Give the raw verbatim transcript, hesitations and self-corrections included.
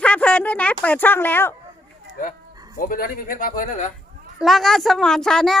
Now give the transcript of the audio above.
พาเพลินด้วยนะ เปิดช่องแล้ว เหรอโอ้เป็นเรือที่มีเพชรพาเพลินนั่นเหรอ แล้วก็สมอนชาแนล.